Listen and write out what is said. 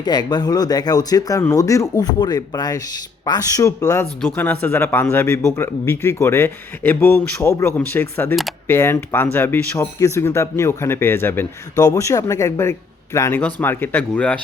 একবার হলেও দেখা উচিত, কারণ নদীর উপরে প্রায় 500 প্লাস দোকান আছে যারা পাঞ্জাবি বিক্রি করে এবং সব রকম শেখ সাদির প্যান্ট, পাঞ্জাবি সব কিছু কিন্তু আপনি ওখানে পেয়ে যাবেন। তো অবশ্যই আপনাকে একবার কেরানীগঞ্জ মার্কেটটা ঘুরে আসা।